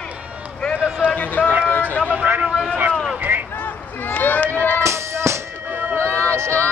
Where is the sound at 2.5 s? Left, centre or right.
Right.